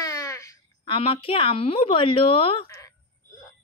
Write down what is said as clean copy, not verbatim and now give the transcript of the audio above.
আমাকে আম্মু বলো।